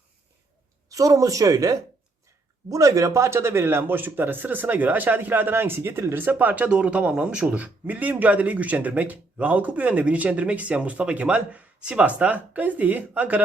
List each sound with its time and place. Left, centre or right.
0.9 s a man's voice: right